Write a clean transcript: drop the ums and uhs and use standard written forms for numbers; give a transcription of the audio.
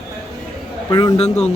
ഇപ്പോഴും ഉണ്ടെന്ന് തോന്നുന്നു.